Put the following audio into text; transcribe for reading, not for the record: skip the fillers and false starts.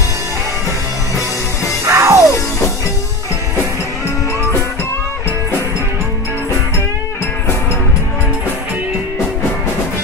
(no speech)